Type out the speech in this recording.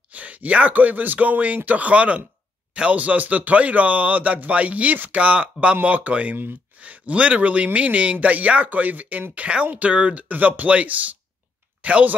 Yaakov is going to Haran. Tells us the Torah that Vayivka b'makom, literally meaning that Yaakov encountered the place. Tells